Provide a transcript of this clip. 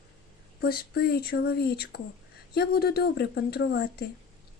Поспи, чоловічку, я буду добре пантрувати.